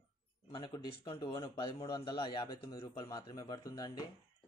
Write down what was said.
మనకు discount own 1359 రూపాయలు మాత్రమే పడుతుందండి.